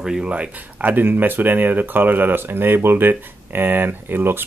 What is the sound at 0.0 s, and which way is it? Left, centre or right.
Speech, centre.